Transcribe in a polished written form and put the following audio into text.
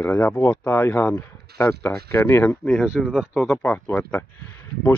Raja vuotaa ihan täyttä häkkää. Niinhän siinä tahtoo tapahtua, että.